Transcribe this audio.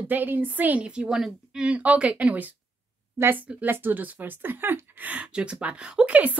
Dating scene if you want to. Okay, anyways, let's do this first. Jokes apart. Okay, so.